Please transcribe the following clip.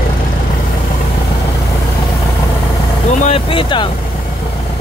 ¿Cómo se pita?